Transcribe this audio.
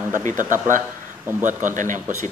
Tapi tetaplah membuat konten yang positif.